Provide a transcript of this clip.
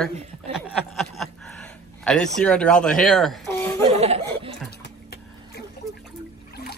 I didn't see her under all the hair.